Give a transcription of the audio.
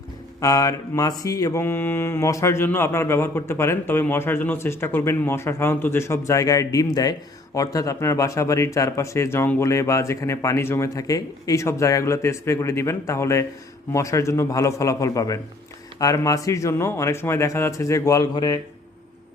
আর মাছি এবং মশার জন্য আপনারা ব্যবহার করতে পারেন, তবে মশার জন্য চেষ্টা করবেন মশা সাধারণত যেসব জায়গায় ডিম দেয়, অর্থাৎ আপনার বাসা বাড়ির চারপাশে জঙ্গলে বা যেখানে পানি জমে থাকে, এই সব জায়গাগুলোতে স্প্রে করে দিবেন, তাহলে মশার জন্য ভালো ফলাফল পাবেন। আর মাছির জন্য অনেক সময় দেখা যাচ্ছে যে গোয়াল ঘরে।